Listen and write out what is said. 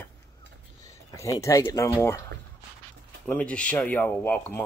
I can't take it no more. Let me just show y'all a walk them